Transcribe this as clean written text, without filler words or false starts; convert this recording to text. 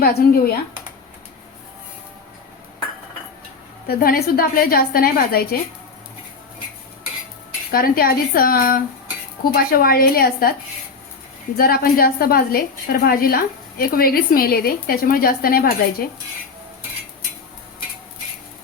भाजून घेऊया. तर धणे सुद्धा आपल्याला जास्त नाही भाजायचे, कारण ते आधीच खूप असे वाळलेले असतात. जर आपण जास्त भाजले तर भाजीला एक वेगळी स्मेल येते, त्याच्यामुळे जास्त नाही भाजायचे.